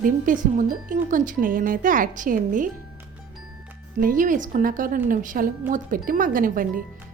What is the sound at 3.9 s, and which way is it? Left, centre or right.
A woman's voice, right.